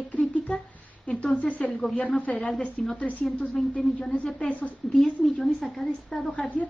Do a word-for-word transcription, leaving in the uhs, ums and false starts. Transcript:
Crítica. Entonces el gobierno federal destinó trescientos veinte millones de pesos, diez millones a cada estado, Javier.